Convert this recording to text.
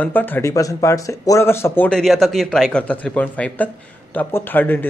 पर 30% पार्ट से, और अगर सपोर्ट एरिया तक ये ट्राई करता 3.5 तक तो आपको थर्ड एंट्री।